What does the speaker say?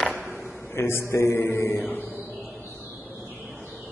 Este.